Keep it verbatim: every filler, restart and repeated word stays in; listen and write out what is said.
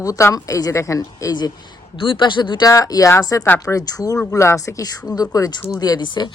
বুতাম, এই যে দেখেন, এই যে দুই পাশে দুইটা ইয়া আছে, তারপরে ঝুলগুলো আছে, কি সুন্দর করে ঝুল দিয়ে দিছে।